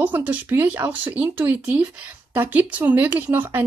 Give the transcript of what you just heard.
Und das spüre ich auch so intuitiv, da gibt's womöglich noch ein